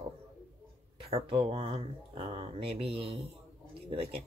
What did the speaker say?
Purple one. Maybe like an